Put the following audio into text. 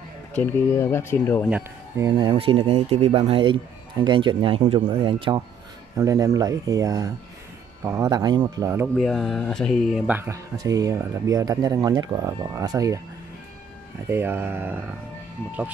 Trên cái web xin đồ ở Nhật thì em xin được cái tivi 32 inch, anh cái anh chuyện nhà anh không dùng nữa thì anh cho em lên em lấy, thì có tặng anh một lốc bia Asahi bạc rồi, Asahi là bia đắt nhất ngon nhất của Asahi rồi. Thì một lốc.